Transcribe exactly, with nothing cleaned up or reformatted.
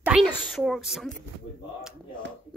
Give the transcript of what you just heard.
Dinosaur or something.